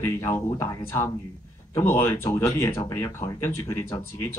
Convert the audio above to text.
哋有好大嘅參與。咁我哋做咗啲嘢就俾咗佢，跟住佢哋就自己做。